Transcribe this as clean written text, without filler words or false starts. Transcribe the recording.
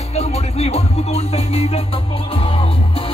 ముడిసి వణుకుతూ ఉంటే నీదే తప్పవదా.